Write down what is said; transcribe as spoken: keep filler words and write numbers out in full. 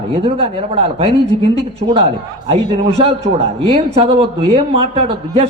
ఎదురుగా నిలబడాలి, పైనుంచి కిందికి చూడాలి, ఐదు నిమిషాలు చూడాలి. ఏం చదవద్దు, ఏం మాట్లాడొద్దు, జస్ట్.